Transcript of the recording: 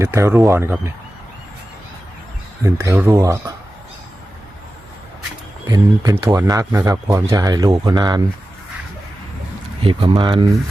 แถวรั้วนี่ครับเนี่ย ขึ้นแถวรั้ว เป็นถั่วนักนะครับความจะให้ลูกก็นาน อีกประมาณ